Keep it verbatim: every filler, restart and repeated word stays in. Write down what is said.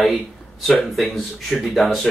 Certain things should be done a certain